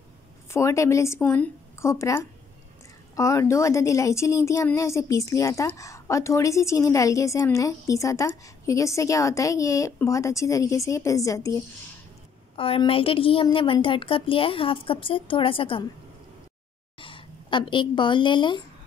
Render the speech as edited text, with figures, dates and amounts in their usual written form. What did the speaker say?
4 table spoon खोपरा और 2 अदद इलायची ली थी हमने, उसे पीस लिया था और थोड़ी सी चीनी डाल के इसे हमने पीसा था, क्योंकि उससे क्या होता है कि ये बहुत अच्छी तरीके से ये पिस जाती है। और मेल्टेड घी हमने 1/3 कप लिया है, हाफ कप से थोड़ा सा कम। अब एक बाउल ले लें।